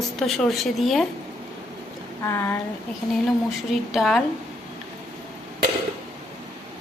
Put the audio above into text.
পোস্ত সর্ষে দিয়ে, আর এখানে হলো মুসুরির ডাল।